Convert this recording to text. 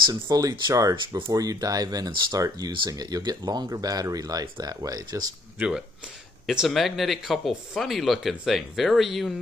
And fully charged before you dive in and start using it. You'll get longer battery life that way. Just do it. It's a magnetic couple, funny looking thing, very unique.